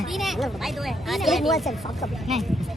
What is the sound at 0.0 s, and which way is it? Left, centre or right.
Speech, centre.